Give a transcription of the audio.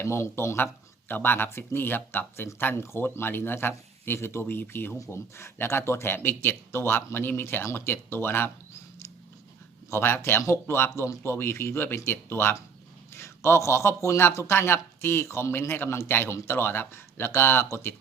โมงตรงครับเจ้าบ้านครับซิดนีย์ครับกับเซนทรัลโค้ชมาริเนอร์ครับนี่คือตัว VIP ของผม แล้วก็ตัวแถมอีก 7 ตัวครับวันนี้มีแถมทั้งหมด 7 ตัวนะครับ ขออภัยครับแถม 6 ตัวครับรวมตัว VIP ด้วยเป็น 7 ตัวครับ ก็ขอขอบคุณครับทุกท่านครับที่คอมเมนต์ให้กำลังใจผมตลอดครับ แล้วก็กดติด